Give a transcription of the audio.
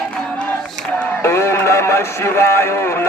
ओम नमः शिवाय, ओम.